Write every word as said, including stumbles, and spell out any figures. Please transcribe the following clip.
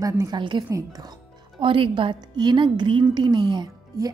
बाद निकाल के फेंक दो। और एक बात, ये ना ग्रीन टी नहीं है, ये।